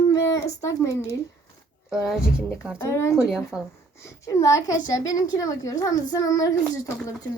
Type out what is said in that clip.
Ve ıslak mendil. Öğrenci kimlik kartım, kolyem falan. Şimdi arkadaşlar, benimkine bakıyoruz. Hamza, sen onları hızlıca topla bütün.